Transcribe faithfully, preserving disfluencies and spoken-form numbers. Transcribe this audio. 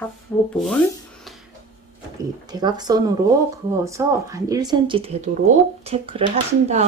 앞부분 대각선으로 그어서 한 일 센티미터 되도록 체크를 하신 다음.